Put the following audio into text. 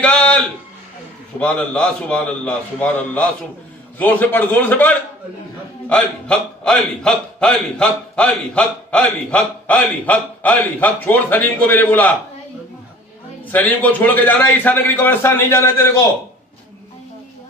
निकाल। सुभान अल्लाह सुभान अल्लाह सुभान अल्लाह। जोर से पढ़, जोर से पढ़। अली हक अली हक अली हक अली हक अली हक अली हक अली हक। छोड़ सलीम को, मेरे बोला सलीम को छोड़ के जाना, ईसा नगरी कब्रिस्तान नहीं जाना है तेरे को।